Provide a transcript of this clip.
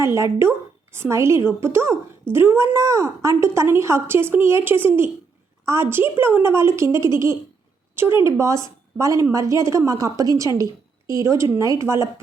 Laddu smiley రొప్పుతూ ధ్రువన్నా అంటూ తనని hug చేసుకుని ఏడ్చేసింది. ఆ జీప్లో ఉన్న వాళ్ళు కిందకి దిగి, చూడండి బాస్, వాళ్ళని మర్యాదగా మాకు అప్పగించండి. ఈరోజు నైట్ వాళ్ళ